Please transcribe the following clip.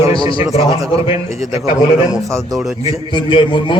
বন্ধুরা, সাথে থাকো। এই যে দেখো বন্ধুরা, মশাল দৌড় হচ্ছে। মৃত্যুঞ্জয় মুর্মু।